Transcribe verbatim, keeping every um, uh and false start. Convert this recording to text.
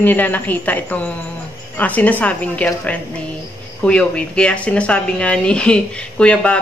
Nila nakita itong uh, sinasabing girlfriend ni Kuya Will. Kaya sinasabi nga ni Kuya Bobby,